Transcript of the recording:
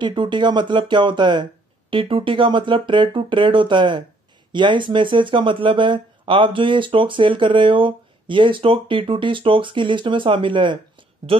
T2T का मतलब क्या होता है? T2T का मतलब trade to trade होता है। या इस मैसेज का मतलब है आप जो ये स्टॉक सेल कर रहे हो ये stock T2T stocks की लिस्ट में शामिल है, जो।